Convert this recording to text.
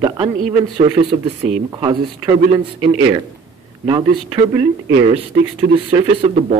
The uneven surface of the same causes turbulence in air. Now this turbulent air sticks to the surface of the ball.